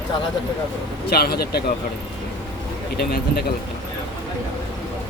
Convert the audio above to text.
4000 টাকা। 4000 টাকা অফারে। এটা ম্যাজেন্ডা কালারটা।